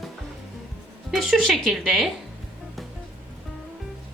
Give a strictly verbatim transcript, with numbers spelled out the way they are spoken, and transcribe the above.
Ve şu şekilde.